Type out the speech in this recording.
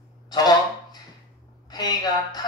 저건 pay가.